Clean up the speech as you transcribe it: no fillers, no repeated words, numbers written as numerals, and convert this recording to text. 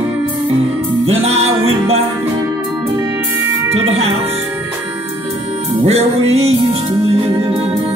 Then I went back to the house where we used to live.